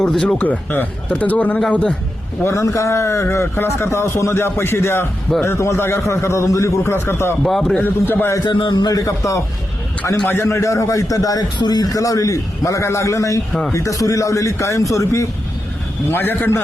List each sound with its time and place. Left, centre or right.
0.0 s a man's voice: centre
0.3 s a man's voice: left
2.5 s a man's voice: left
6.9 s a man's voice: left
7.4 s a man's voice: centre
7.8 s a man's voice: left
8.9 s a man's voice: left
10.2 s a man's voice: left
16.1 s a man's voice: left